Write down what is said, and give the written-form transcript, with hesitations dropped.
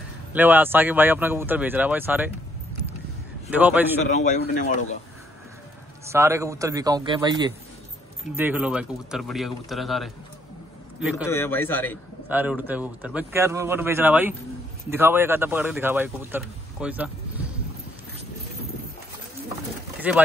ले भाई साकिब भाई अपना कबूतर बेच रहा है भाई सारे। देखो भाई कर रहा हूँ भाई उड़ने वालों का। सारे कबूतर बिकाऊ गए भाई, ये देख लो भाई कबूतर, बढ़िया कबूतर है सारे। उड़ते हुए भाई सारे। सारे उड़ते हुए कबूतर। भाई क्या रुपये बेच रहा है भाई? दिखा भाई एक आधा पकड़ के दिखा भाई कबूतर कोई सा। किसी भाई।